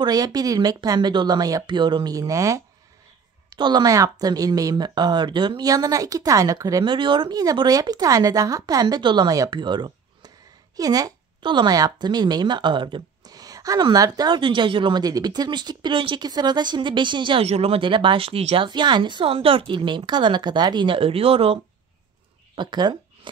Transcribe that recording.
Buraya bir ilmek pembe dolama yapıyorum yine. Dolama yaptığım ilmeğimi ördüm. Yanına iki tane krem örüyorum. Yine buraya bir tane daha pembe dolama yapıyorum. Yine dolama yaptığım ilmeğimi ördüm. Hanımlar, dördüncü ajurlu modeli bitirmiştik bir önceki sırada. Şimdi beşinci ajurlu modele başlayacağız. Yani son 4 ilmeğim kalana kadar yine örüyorum. Bakın.